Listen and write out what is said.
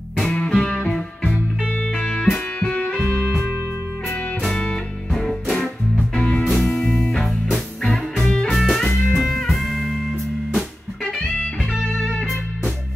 (no speech)